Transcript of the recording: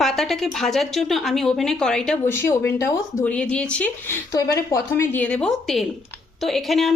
পাতাটাকে ভাজার জন্য আমি ওভেনে কড়াইটা বসিয়ে ওভেনটাও ধরিয়ে দিয়েছি। তো এবারে প্রথমে দিয়ে দেব তেল। তো এখানে আমি